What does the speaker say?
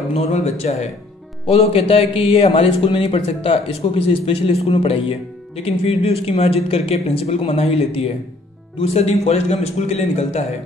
Normal बच्चा है और वो कहता है कि ये हमारे स्कूल में नहीं पढ़ सकता, इसको किसी स्पेशल स्कूल में पढ़ाइए। लेकिन फिर भी उसकी माँ जिद करके प्रिंसिपल को मना ही लेती है। दूसरे दिन Forrest Gump school के लिए निकलता है।